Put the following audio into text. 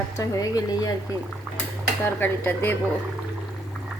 ভাতটা হয়ে গেলেই আর কি তরকারিটা দেবো।